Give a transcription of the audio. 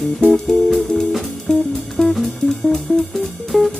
(no speech)